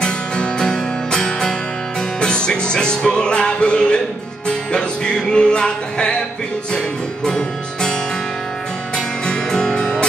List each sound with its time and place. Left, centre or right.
0.0 s music: centre
7.2 s music: centre